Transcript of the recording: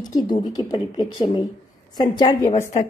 की दूरी के परिप्रेक्ष्य में संचार व्यवस्था।